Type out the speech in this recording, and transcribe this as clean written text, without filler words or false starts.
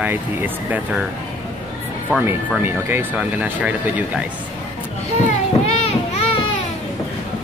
Is better for me, okay? So I'm gonna share that with you guys.